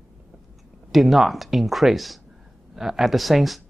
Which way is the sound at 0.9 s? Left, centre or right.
Centre.